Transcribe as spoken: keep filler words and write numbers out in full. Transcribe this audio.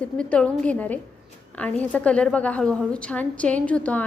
मी तळून घेणार आहे आणि ह्याचा कलर बघा हळूहळू छान चेंज होतो.